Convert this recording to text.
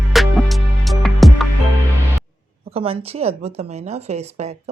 ఒక మంచి అద్భుతమైన ఫేస్ ప్యాక్.